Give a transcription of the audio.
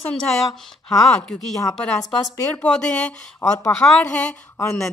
समझाया, हाँ, क्योंकि यहाँ पर आसपास पेड़ पौधे हैं और पहाड़ हैं और नदी।